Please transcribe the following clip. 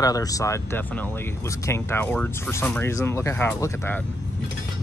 That other side definitely was kinked outwards for some reason. Look at that.